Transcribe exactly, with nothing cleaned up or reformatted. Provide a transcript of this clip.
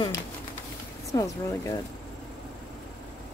Mm. It smells really good.